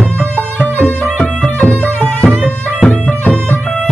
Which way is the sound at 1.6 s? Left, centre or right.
Left.